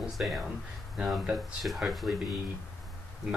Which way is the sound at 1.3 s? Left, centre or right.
Centre.